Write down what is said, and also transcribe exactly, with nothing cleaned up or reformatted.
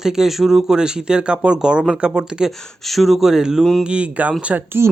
থেকে শুরু করে শীতের কাপড়, গরমের কাপড় থেকে শুরু করে লুঙ্গি, গামছা, কি।